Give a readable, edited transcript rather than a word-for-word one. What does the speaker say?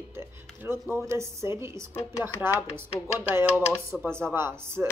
Trenutno ovdje sedi i skuplja hrabrost, kogod da je ova osoba za vas.